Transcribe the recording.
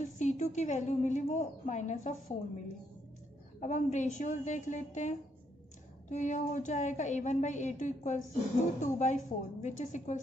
C2 की value मिली वो -4 मिली। अब हम रेशियोज देख लेते हैं, तो यह हो जाएगा a1 by a2 equals to 2 by 4, which is equals।